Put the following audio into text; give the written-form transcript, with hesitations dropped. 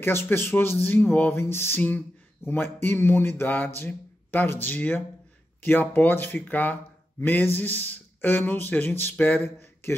Que as pessoas desenvolvem sim uma imunidade tardia que ela pode ficar meses, anos, e a gente espera que a